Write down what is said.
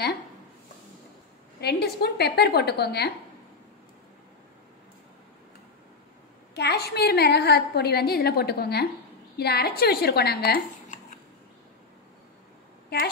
2 spoon pepper போட்டுக்கோங்க. காஷ்மீர் மிளகாய் பொடி வந்து இதில் போட்டுக்கோங்க. இதை அரைச்சி வச்சுருக்கோம் நாங்கள்.